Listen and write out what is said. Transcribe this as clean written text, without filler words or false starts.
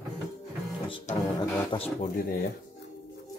Nah, sekarang adalah tas bordirnya ya.